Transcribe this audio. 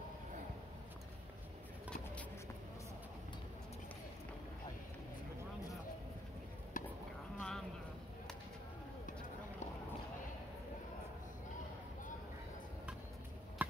Команда.